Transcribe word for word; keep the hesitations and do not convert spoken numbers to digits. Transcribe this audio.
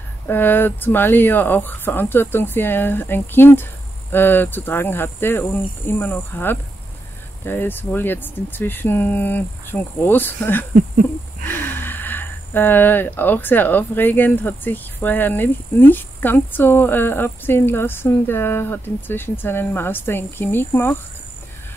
Äh, zumal ich ja auch Verantwortung für ein Kind äh, zu tragen hatte und immer noch habe. Der ist wohl jetzt inzwischen schon groß. Äh, auch sehr aufregend, hat sich vorher nicht, nicht ganz so äh, absehen lassen. Der hat inzwischen seinen Master in Chemie gemacht.